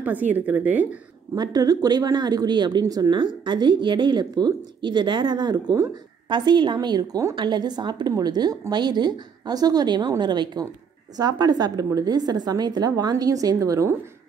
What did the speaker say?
பசி இருக்கிறது. மற்றொரு குறைவான அறிகுறி அப்படின்னு சொன்னால் அது எடை இழப்பு. இது ரேராக தான் இருக்கும். பசி இல்லாமல் இருக்கும் அல்லது சாப்பிடும் பொழுது வயிறு அசௌகரியமாக உணர வைக்கும். சாப்பாடு சாப்பிடும் பொழுது சில சமயத்தில் வாந்தியும் சேர்ந்து வரும்.